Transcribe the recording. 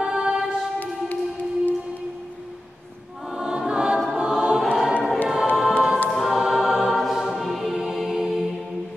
Śpi, a nad polem gwiazda śpi.